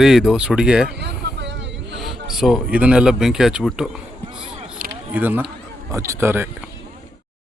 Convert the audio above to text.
ಇದು ಸುಡಿಗೆ. ಸೊ ಇದನ್ನೆಲ್ಲ ಬೆಂಕಿ ಹಚ್ಬಿಟ್ಟು ಇದನ್ನು ಹಚ್ತಾರೆ.